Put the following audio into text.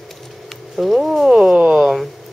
Ooh.